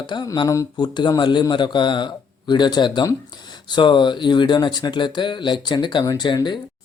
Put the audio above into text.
మనం పూర్తిగా మళ్ళీ మరొక వీడియో చేద్దాం. సో ఈ వీడియో నచ్చినట్లయితే లైక్ చేయండి, కమెంట్ చేయండి.